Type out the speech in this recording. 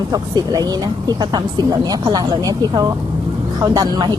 Toxic อะไรอย่างนี้นะที่เขาทำสิ่งเหล่านี้พลังเหล่านี้ที่เขาดันมาให้